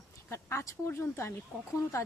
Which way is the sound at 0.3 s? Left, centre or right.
Left.